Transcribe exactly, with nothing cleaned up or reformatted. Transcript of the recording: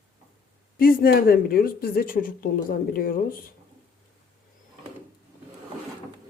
Biz nereden biliyoruz? Biz de çocukluğumuzdan biliyoruz.